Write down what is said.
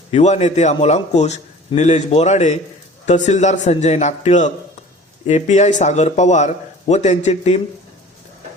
युवा नेते अमोल अंकुश, निलेश बोराडे, तहसीलदार Sanjay Nagtilak, API Sagar Pawar व त्यांची टीम.